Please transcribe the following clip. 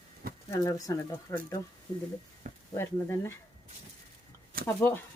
നല്ല രസമാണ് കേട്ടോ, റെഡും ഇതിൽ വരുന്നത് തന്നെ. അപ്പോൾ.